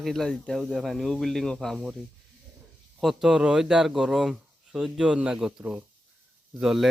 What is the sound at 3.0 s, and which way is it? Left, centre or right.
Speech, centre.